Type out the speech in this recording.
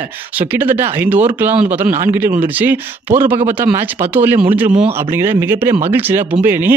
So கிட்டத்தட்ட 5 ஓவருக்குலாம் வந்து பார்த்தோம்னா 4 விக்கெட் வந்துருச்சு. போகிற பக்கம் பார்த்தா மேட்ச் 10 ஓவர்லேயே முடிஞ்சிருமோ அப்படிங்கிற மிகப்பெரிய மகிழ்ச்சியில் மும்பை அணி.